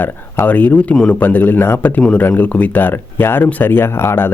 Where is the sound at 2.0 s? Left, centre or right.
Centre.